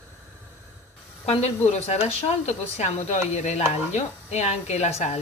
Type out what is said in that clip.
Quando il burro sarà sciolto possiamo togliere l'aglio e anche la salvia.